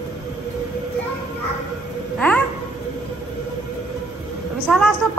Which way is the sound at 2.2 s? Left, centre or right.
Centre.